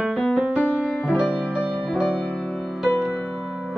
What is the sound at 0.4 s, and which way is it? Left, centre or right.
Music, centre.